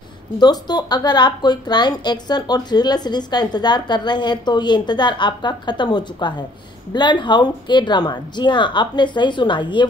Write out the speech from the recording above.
दोस्तों, अगर आप कोई क्राइम, एक्शन और थ्रिलर सीरीज का इंतजार कर रहे हैं तो ये इंतजार आपका खत्म हो चुका है। ब्लड हाउंड के ड्रामा, जी हाँ, आपने सही सुना, ये।